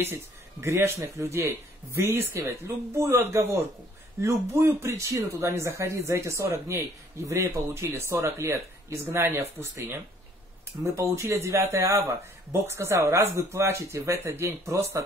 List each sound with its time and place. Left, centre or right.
0.0 s speech: right